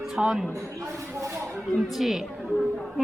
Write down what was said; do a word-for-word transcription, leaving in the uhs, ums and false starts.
전, 김치.